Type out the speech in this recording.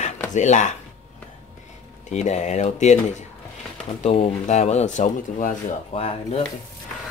Dễ làm. Thì để đầu tiên thì con tôm ta vẫn còn sống thì chúng ta rửa qua cái nước đi.